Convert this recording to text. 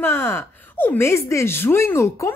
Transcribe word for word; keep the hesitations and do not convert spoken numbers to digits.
O mês de junho.